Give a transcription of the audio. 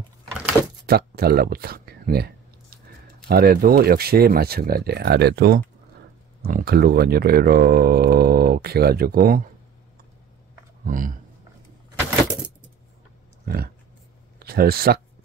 딱 달라붙어. 네. 아래도 역시 마찬가지. 아래도 글루건으로 이렇게 해가지고 네. 잘 싹.